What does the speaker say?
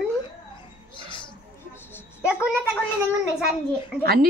అన్ని.